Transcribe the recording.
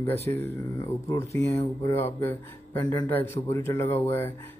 Gases ऊपर उठती हैं। ऊपर आपके pendant type super heater लगा हुआ है।